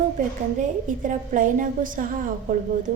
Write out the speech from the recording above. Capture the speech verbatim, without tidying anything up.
ಬೇಕಂದರೆ ಈ ಥರ ಪ್ಲೈನಾಗೂ ಸಹ ಹಾಕ್ಕೊಳ್ಬೋದು.